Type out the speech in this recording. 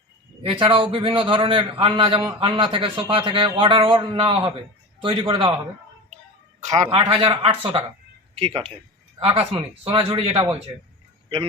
এছাড়াও বিভিন্ন ধরনের আলনা, যেমন আলনা থেকে সোফা থেকে অর্ডারও নেওয়া হবে, তৈরি করে দেওয়া হবে। খাট? 8,800 টাকা। কি কাঠের? আকাশমণি, সোনাঝুরি যেটা বলছে। এমনি।